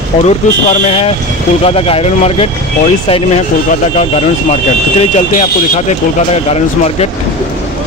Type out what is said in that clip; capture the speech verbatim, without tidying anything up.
और रोड के उस पार में है कोलकाता का आयरन मार्केट और इस साइड में है कोलकाता का गारमेंट्स मार्केट। तो चलिए चलते हैं, आपको दिखाते हैं कोलकाता का गारमेंट्स मार्केट।